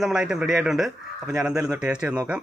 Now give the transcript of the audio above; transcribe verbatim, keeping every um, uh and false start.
നമ്മൾ item ready ആയിട്ടുണ്ട്. അപ്പോൾ ഞാൻ എന്തായാലും ഒന്ന് ടേസ്റ്റ് ചെയ്ത് നോക്കാം.